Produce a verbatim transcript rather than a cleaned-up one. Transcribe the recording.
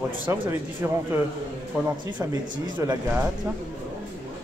Tout ça, vous avez différentes pendentifs, améthyste, de l'agate.